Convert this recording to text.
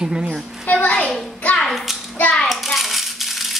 Came in here. Hey, wait, guys, guys, guys.